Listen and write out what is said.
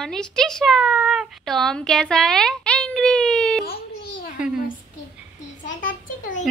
On his T-shirt. Tom कैसा है? Angry. उसकी टी-शर्ट अच्छी।